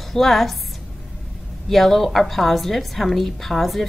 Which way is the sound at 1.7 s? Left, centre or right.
Centre.